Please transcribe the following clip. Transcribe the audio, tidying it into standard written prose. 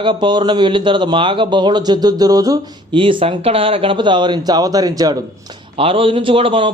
పౌర్ణమి వెళ్ళిన తర్వాత మాఘ బహుళ చతుర్థి రోజు ఈ సంకటహర గణపతి అవతరించాడు. ఆ రోజు నుంచి కూడా మనం